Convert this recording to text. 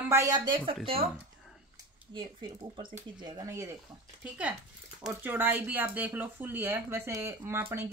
लंबाई आप देख सकते हो, ये फिर ऊपर से खींच जाएगा ना, ये देखो, ठीक है। और चौड़ाई भी आप देख लो, फुल ही है, वैसे मापने।